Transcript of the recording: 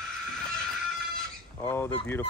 Oh, the beautiful.